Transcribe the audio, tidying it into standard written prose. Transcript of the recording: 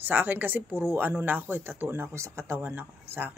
Sa akin kasi puro ano na ako eh, tattoo na ako sa katawan na sa akin.